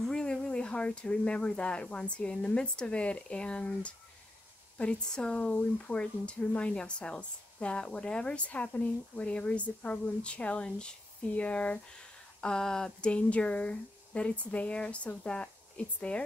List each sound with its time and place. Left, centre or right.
0.0 s speech: centre
13.1 s speech: left